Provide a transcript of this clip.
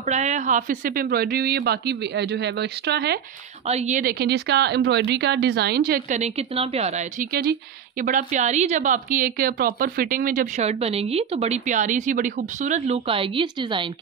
कपड़ा है, हाफ हिस्से पे एम्ब्रॉयडरी हुई है, बाकी जो है वो एक्स्ट्रा है। और ये देखें जिसका एम्ब्रॉयडरी का डिज़ाइन चेक करें कितना प्यारा है, ठीक है जी। ये बड़ा प्यारी, जब आपकी एक प्रॉपर फिटिंग में जब शर्ट बनेगी तो बड़ी प्यारी सी बड़ी खूबसूरत लुक आएगी इस डिज़ाइन की।